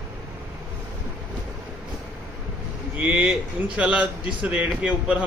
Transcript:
ये इंशाल्लाह जिस रेट के ऊपर।